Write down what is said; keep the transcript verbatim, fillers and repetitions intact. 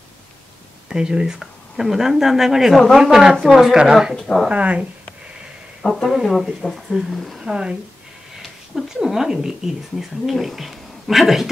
大丈夫ですか？でもだんだん流れが良くなってますから。はい。あったかくなってきた、普通に。はい。こっちも前よりいいですね、さっきより。まだ痛